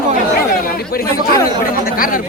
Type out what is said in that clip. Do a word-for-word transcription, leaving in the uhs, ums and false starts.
அப்படி போயிடுங்க. அந்த கார்னர்.